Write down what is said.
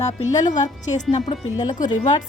పిల్లలు వర్క్ చేసినప్పుడు పిల్లలకు రివార్డ్స్.